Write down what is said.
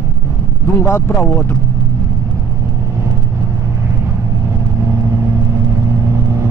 De um lado para o outro.